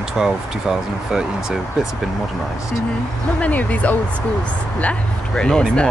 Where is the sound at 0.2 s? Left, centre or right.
Centre.